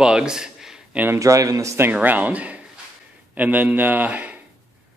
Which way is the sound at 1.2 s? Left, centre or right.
Right.